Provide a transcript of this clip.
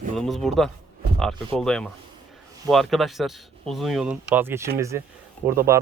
Yolumuz burada. Arka kol dayama. Bu arkadaşlar uzun yolun vazgeçilmezi. Burada.